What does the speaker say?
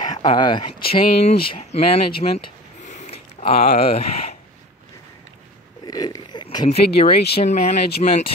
Change management, configuration management.